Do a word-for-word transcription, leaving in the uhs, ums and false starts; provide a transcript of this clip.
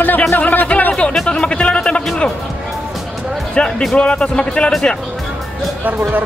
Di atas rumah kecil ada, Cuk. Di atas rumah kecil ada tembakin tuh. Siap, di keluar atas rumah kecil ada siap. Tar, tar.